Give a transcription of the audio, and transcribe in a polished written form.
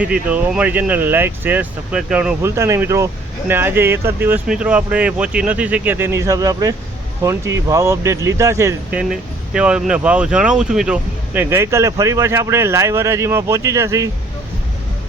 તો અમારી channel like, share, subscribe કરવાનું ભૂલતા નહીં મિત્રો. અને આજે એક જ દિવસ મિત્રો આપણે પહોંચી નથી શક્યા, તેની હિસાબે આપણે ફોનથી ભાવ અપડેટ લીધા છે, તેવા તમને ભાવ જણાવું છું મિત્રો. ને ગઈકાલે ફરી પાછા આપણે લાઈવ હરાજીમાં પહોંચી જશે.